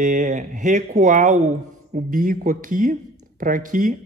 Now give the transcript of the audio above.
Recuar o bico aqui para que